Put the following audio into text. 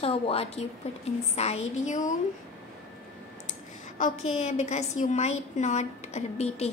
What you put inside you, okay, because you might not be